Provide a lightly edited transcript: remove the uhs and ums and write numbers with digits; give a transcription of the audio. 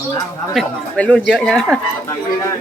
วัยรุ่นเยอะนะ